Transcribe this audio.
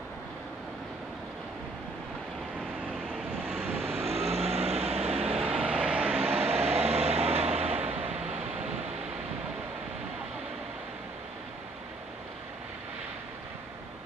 (no speech)